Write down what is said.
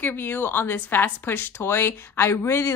Review on this Fastpush toy. I really